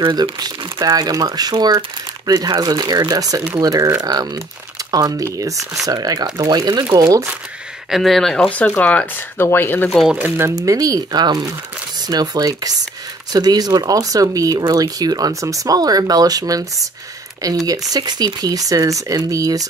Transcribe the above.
Through the bag, I'm not sure, but it has an iridescent glitter on these. So I got the white and the gold. And then I also got the white and the gold and the mini snowflakes. So these would also be really cute on some smaller embellishments. And you get 60 pieces in these.